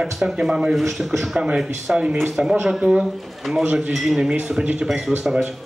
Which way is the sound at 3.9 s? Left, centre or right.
Centre.